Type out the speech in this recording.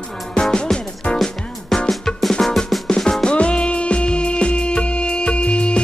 Don't let us get down.